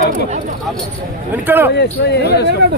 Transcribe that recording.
వెనకను.